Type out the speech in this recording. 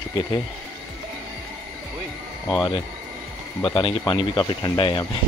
चुके थे और बता रहे हैं कि पानी भी काफ़ी ठंडा है यहाँ पे।